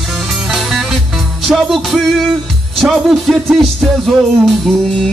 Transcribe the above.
Çabuk büyü, çabuk yetiş tez oldun.